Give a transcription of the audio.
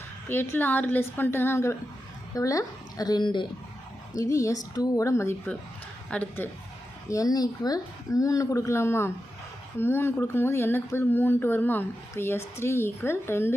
இப்போ எட்டில் ஆறு லெஸ் பண்ணிட்டாங்கன்னா நமக்கு எவ்வளோ? ரெண்டு. இது எஸ் டூவோட மதிப்பு. அடுத்து என் ஈக்குவல் மூணு கொடுக்கலாமா? மூணு கொடுக்கும்போது என்னுக்கு பதில் மூணுட்டு வருமா? இப்போ S three equal ரெண்டு.